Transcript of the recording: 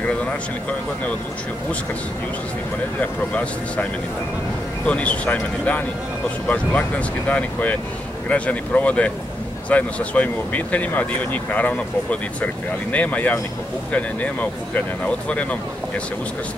Gradonačelnik ove godine odlučio Uskrs i Uskrsni ponedjeljak proglasiti sajmenim danom. To nisu sajmeni dani, to su baš blagdanski dani koje građani provode zajedno sa svojim obiteljima, a dio njih naravno pohodi i crkve. Ali nema javnih okupljanja, nema okupljanja na otvorenom, jer se Uskrs